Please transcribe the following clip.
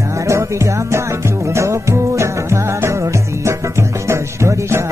Nairobi gammachuu hogguuna haa gororsi. Bashbash godhi.